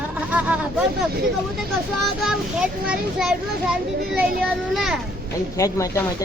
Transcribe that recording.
પણ પક્ષી કબૂતર કશું આવે તો આમ ખેંચ મારીને સાઈડમાં શાંતિથી લઈ લેવાનું ના. અહીં ખેંચ મારતા મારતા.